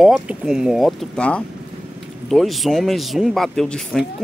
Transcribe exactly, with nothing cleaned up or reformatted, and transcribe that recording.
Moto com moto, tá? Dois homens, um bateu de frente com